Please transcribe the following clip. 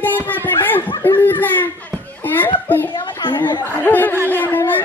දැන් අපට උණුසුම පෙනී යනවා.